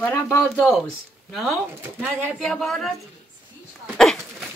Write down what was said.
What about those? No? Not happy about it?